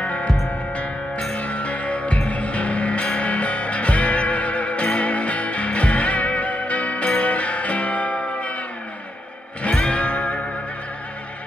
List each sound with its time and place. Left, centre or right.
0.0 s music: left
1.3 s music: left
9.6 s music: left